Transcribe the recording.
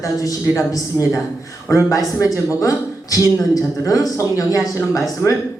받아주시리라 믿습니다. 오늘 말씀의 제목은 귀 있는 자들은 성령이 하시는 말씀을.